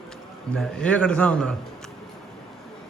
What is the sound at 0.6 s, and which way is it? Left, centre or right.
Speech, centre.